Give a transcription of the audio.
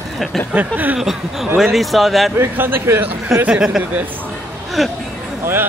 When they saw that, We're content creators, of course you have to do this. Oh yeah.